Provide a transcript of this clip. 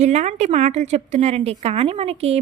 ఇలాంటి మాటలు చెప్తున్నారండి. కానీ మనకి